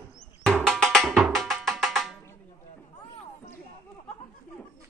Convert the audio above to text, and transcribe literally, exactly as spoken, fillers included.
(no speech)